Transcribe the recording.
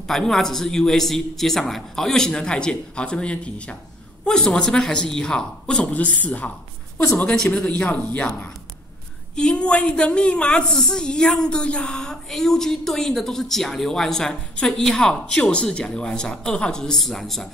把密码子是 UAC 接上来，好，又形成肽键。好，这边先停一下。为什么这边还是1号？为什么不是4号？为什么跟前面这个1号一样啊？因为你的密码子是一样的呀，AUG 对应的都是甲硫氨酸，所以1号就是甲硫氨酸，2号就是丝氨酸。